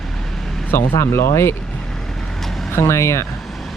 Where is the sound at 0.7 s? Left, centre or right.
Left.